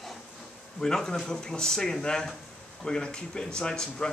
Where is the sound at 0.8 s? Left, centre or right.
Centre.